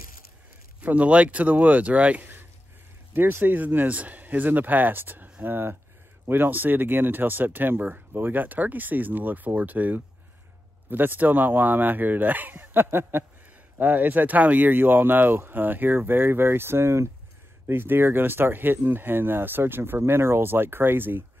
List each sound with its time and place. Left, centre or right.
0.7 s speech: centre